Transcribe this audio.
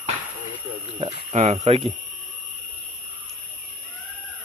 ആ കഴിക്ക്.